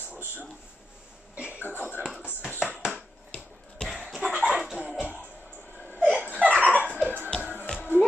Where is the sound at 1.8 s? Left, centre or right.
Left.